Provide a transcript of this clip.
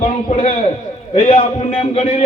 પડે. એ આપણને એમ ગણી.